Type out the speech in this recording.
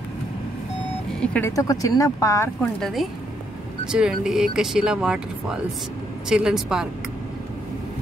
ఇక్కడైతే ఒక చిన్న పార్క్ ఉంటుంది చూడండి, Ekashila water falls children's park.